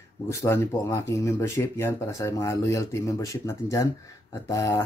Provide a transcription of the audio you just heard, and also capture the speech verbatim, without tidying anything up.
Magustuhan niyo po ang aking membership yan para sa mga loyalty membership natin dyan. At uh,